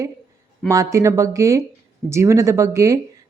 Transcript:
ಮಾತಿನ ಬಗ್ಗೆ, ಜೀವನದ ಬಗ್ಗೆ.